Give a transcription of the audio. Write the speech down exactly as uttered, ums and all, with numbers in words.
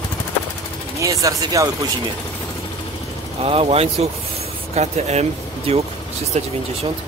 Nie jest zardzewiały po zimie. A łańcuch w K T M Duke trzysta dziewięćdziesiąt.